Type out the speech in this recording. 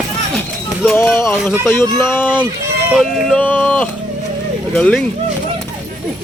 Ala, ang sa tayod lang. Ala. Galing.